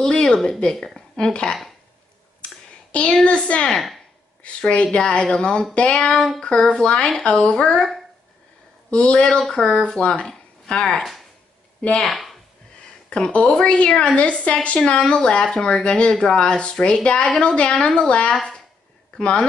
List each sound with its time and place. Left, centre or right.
0.0 s a sound: centre
0.7 s a woman's voice: centre
1.1 s speech: centre
2.9 s a woman's voice: left
3.7 s a woman's voice: centre
4.4 s a woman's voice: left
8.9 s a woman's voice: centre
12.0 s speech: centre
13.1 s a woman's voice: left
18.3 s speech: centre
19.1 s speech: centre